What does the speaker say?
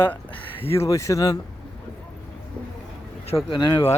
Yılbaşının çok önemi var.